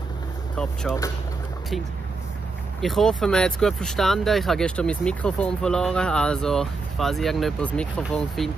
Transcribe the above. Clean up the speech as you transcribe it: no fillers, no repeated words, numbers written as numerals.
Top Job. Team. Ich hoffe, man hat es gut verstanden. Ich habe gestern mein Mikrofon verloren. Also, falls irgendjemand das Mikrofon findet,